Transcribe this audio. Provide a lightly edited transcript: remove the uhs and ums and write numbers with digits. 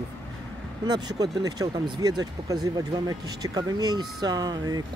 No na przykład będę chciał tam zwiedzać, pokazywać Wam jakieś ciekawe miejsca,